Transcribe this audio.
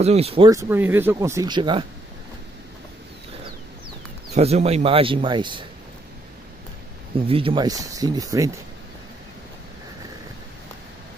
Fazer um esforço para mim ver se eu consigo chegar. Fazer uma imagem mais, um vídeo mais assim de frente.